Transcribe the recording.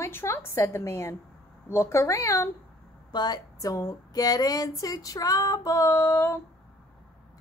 My trunk, said the man. Look around, but don't get into trouble.